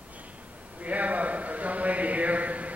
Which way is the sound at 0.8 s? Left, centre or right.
Right.